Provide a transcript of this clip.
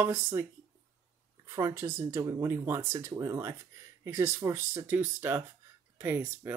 Obviously, Krunch isn't doing what he wants to do in life. He's just forced to do stuff to pay his bills.